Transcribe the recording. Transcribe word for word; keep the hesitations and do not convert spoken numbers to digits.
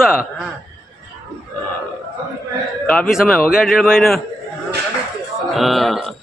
काफी समय हो गया, डेढ़ महीना। हाँ।